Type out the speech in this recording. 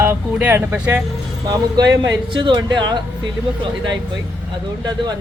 കൂടെയാണ്. പക്ഷേ മാമുക്കോയ മരിച്ചതുകൊണ്ട് ആ ഫിലിം ഇതായിപ്പോയി. അതുകൊണ്ട് അത്.